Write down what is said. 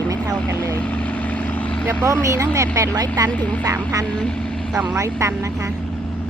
ไม่เท่ากันเลย เรือโป๊ะมีตั้งแต่ 800 ตันถึง 3,200 ตันนะคะ